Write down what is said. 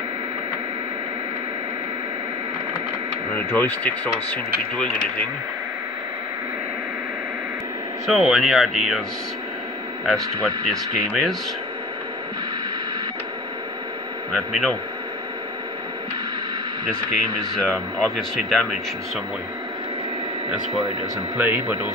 The joysticks don't seem to be doing anything. So, any ideas as to what this game is? Let me know. This game is obviously damaged in some way. That's why it doesn't play, but those